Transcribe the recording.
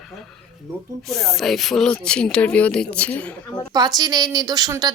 নতুন করে সাইফুল হচ্ছে ইন্টারভিউ দিচ্ছে। প্রাচীন এই নিদর্শনটা।